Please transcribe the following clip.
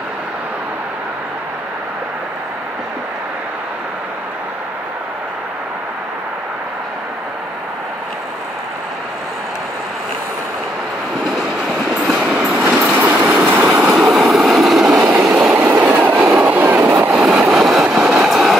(no speech)